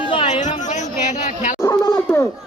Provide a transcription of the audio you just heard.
লাগবে।